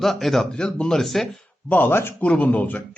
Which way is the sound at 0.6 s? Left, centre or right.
Centre.